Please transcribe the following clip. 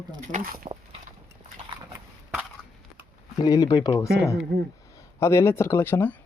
ಇಲ್ಲಿ ಇಲ್ಲಿ ಪೈಪ್ ಒಳಗೆ ಸರ್. ಅದು ಎಲ್ಲೈತೆ ಸರ್ ಕಲೆಕ್ಷನ್?